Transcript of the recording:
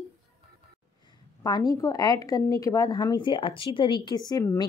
पानी को ऐड करने के बाद हम इसे अच्छी तरीके से मिक्स।